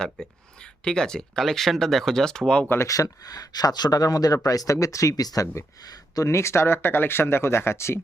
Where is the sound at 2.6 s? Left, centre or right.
Left.